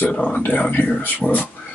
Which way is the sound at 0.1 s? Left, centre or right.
Left.